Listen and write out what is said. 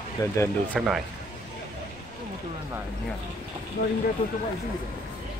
เดินเดินดูสักหน่อย 那应该都是外地的。